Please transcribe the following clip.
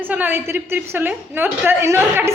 சொன்ன அதை திருப்பி திருப்பி சொல்லு. இன்னொரு காட்டி.